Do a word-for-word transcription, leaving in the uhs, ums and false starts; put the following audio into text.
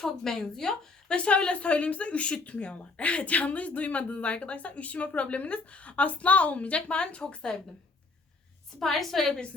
Çok benziyor. Ve şöyle söyleyeyim size, üşütmüyorlar. Evet, yanlış duymadınız arkadaşlar. Üşüme probleminiz asla olmayacak. Ben çok sevdim. Sipariş verebilirsiniz.